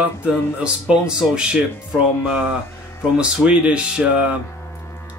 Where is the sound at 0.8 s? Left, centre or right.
Centre.